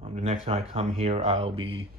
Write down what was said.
The next time I come here, I'll be